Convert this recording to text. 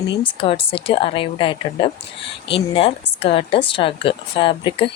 Denim skirt set arrived ആയിട്ടുണ്ട്. Inner, skirt, shrug, fabric.